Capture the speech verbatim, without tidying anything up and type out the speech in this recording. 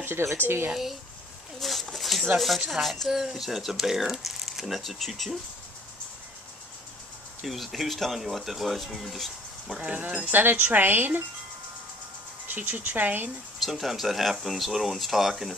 To do it with two yet. This is our first time. He said it's a bear, and that's a choo-choo. He was he was telling you what that was. We were just weren't paying attention. Uh, is that a train? Choo-choo train? Sometimes that happens. Little ones talk, and if